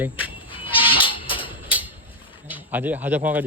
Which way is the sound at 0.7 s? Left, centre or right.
Centre.